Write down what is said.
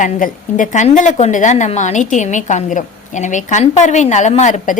கண்கள். இந்த கண்களை கொண்டுதான் நம்ம அனைத்தையுமே காண்கிறோம். எனவே கண் பார்வை நலமா இருப்பது.